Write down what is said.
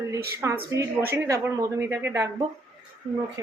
5 minute বসেনি, তারপর মধুমিতাকে ডাকবো।